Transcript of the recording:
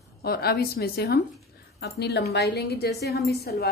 और अब इसमें से हम अपनी लंबाई लेंगे। जैसे हम इस सलवार।